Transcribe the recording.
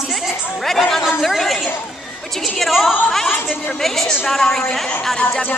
26th, Reading on the 30th. But you can get all kinds of information about our event out at